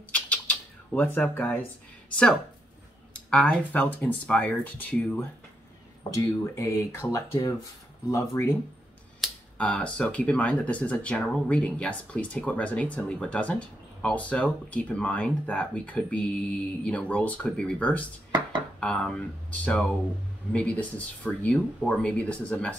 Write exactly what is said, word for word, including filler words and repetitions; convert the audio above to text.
What's up, guys? So, I felt inspired to do a collective love reading. Uh, so keep in mind that this is a general reading. Yes, please take what resonates and leave what doesn't. Also, keep in mind that we could be, you know, roles could be reversed. Um, so maybe this is for you, or maybe this is a message.